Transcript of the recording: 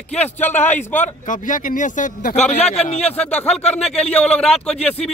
Case चल रहा है इस पर। कब्जा के नियत से दखल करने के लिए वो लोग रात को जेसीबी।